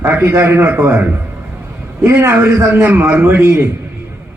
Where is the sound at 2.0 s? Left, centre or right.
Right.